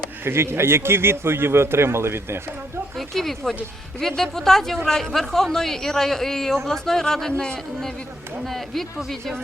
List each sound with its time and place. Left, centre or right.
0.3 s a man's voice: right
3.0 s speech: centre